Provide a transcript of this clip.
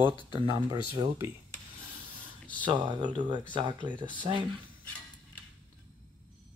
What the numbers will be. So I will do exactly the same.